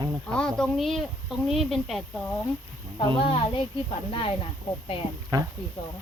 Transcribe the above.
นะครับ อ๋อ ตรงนี้เป็น82แต่ว่าเลขที่ฝันได้น่ะ68 ฮะ 42